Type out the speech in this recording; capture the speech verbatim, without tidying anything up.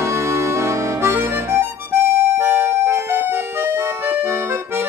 (no speech)